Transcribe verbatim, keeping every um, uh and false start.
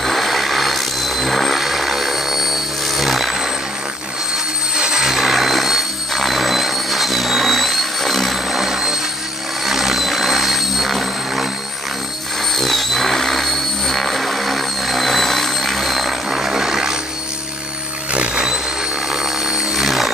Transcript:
(no speech)